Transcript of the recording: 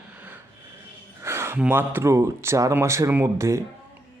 মাত্র 4 মাসের মধ্যে।